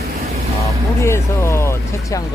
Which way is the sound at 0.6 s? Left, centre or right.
Centre.